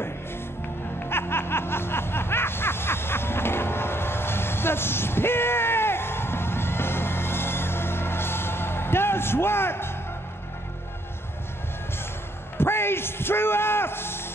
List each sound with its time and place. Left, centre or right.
1.0 s snicker: left
12.5 s a man's voice: left